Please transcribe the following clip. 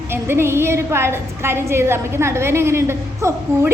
എന്തിനാ ഈ ഒരു കാര്യം ചെയ്തത്? അമ്മയ്ക്ക് നടുവേദന എങ്ങനെയുണ്ട്? ഹോ, കൂടി.